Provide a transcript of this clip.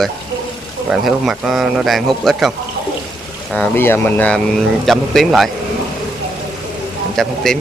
Bạn thấy mặt nó đang hút ít không? Bây giờ mình châm thuốc tím lại, mình châm thuốc tím.